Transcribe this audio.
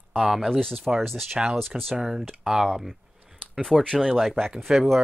At least as far as this channel is concerned. Unfortunately, like back in February,